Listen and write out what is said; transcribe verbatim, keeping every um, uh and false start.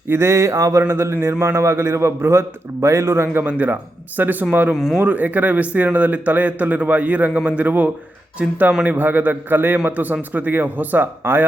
ಇದೇ ಆವರಣದಲ್ಲಿ ನಿರ್ಮಾಣವಾಗಲಿರುವ ಬೃಹತ್ ಬಯಲು ರಂಗಮಂದಿರ. ಸರಿಸುಮಾರು ಮೂರು ಎಕರೆ ವಿಸ್ತೀರ್ಣದಲ್ಲಿ ತಲೆ ಎತ್ತಲಿರುವ ಈ ರಂಗಮಂದಿರವು ಚಿಂತಾಮಣಿ ಭಾಗದ ಕಲೆ ಮತ್ತು ಸಂಸ್ಕೃತಿಗೆ ಹೊಸ ಆಯಾಮ.